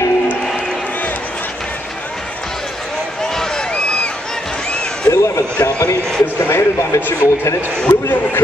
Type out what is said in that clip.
11th Company is commanded by Midshipman Lieutenant William.